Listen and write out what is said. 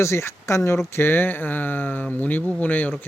그래서 약간 이렇게 무늬 부분에 이렇게.